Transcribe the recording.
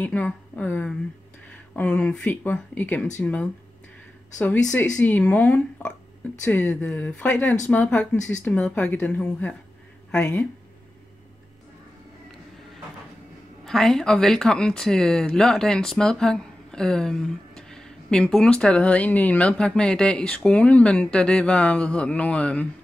Og nogle fiber igennem sin mad. Så vi ses i morgen til fredagens madpakke, den sidste madpakke i den her uge her. Hej. Hej og velkommen til lørdagens madpakke. Min bonusdatter havde egentlig en madpakke med i dag i skolen, men da det var, hvad hedder det nu,